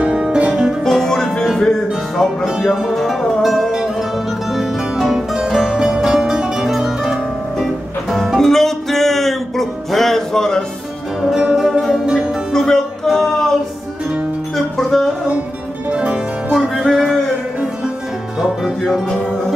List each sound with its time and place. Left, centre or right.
0.0 s music: centre
0.8 s music: centre
2.1 s music: centre
11.3 s music: centre
12.5 s music: centre
14.8 s music: centre
15.9 s music: right
18.4 s music: centre